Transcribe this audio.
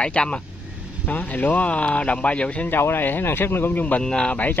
700 à. Đó, thì lúa đồng ba vụ Sinh Châu ở đây thấy năng suất nó cũng trung bình 700.